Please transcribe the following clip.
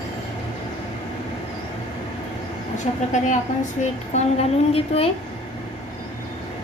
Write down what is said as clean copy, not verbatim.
अशा प्रकारे आपण स्वीट कॉर्न घालून घेतोय.